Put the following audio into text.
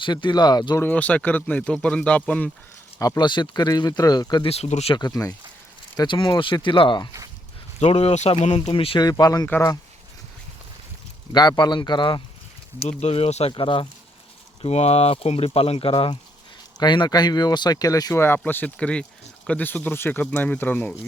शेतीला जोड व्यवसाय करत नाही तोपर्यंत आपण आपला शेतकरी मित्र कधीच सुधरू शकत नाही. त्याच्यामुळं शेतीला जोड व्यवसाय म्हणून तुम्ही शेळी पालन करा, गाय पालन करा, दूध व्यवसाय करा किंवा कोंबडी पालन करा. काही ना काही व्यवसाय केल्याशिवाय आपला शेतकरी कधी सुधरू शकत नाही मित्रांनो.